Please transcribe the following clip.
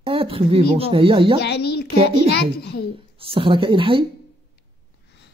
Êtres vivants شنو هي؟ هي يعني الكائنات الحية. الصخرة كائن حي.